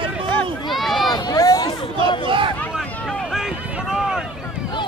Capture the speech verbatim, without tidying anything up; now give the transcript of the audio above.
Come on!